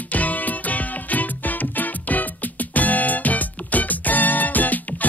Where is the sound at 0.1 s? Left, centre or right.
Left.